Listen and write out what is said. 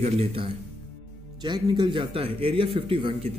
कर लेता है। जैक निकल जाता है एरिया 51 की।